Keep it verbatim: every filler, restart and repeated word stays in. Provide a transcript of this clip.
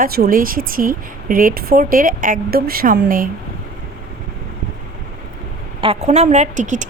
চলে এসেছি রেড ফোর্টের একদম সামনে। এখন আমরা টিকিট।